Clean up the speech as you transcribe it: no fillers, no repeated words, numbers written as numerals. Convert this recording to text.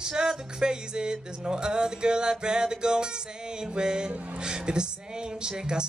Each other crazy. There's no other girl I'd rather go insane with. Be the same chick I.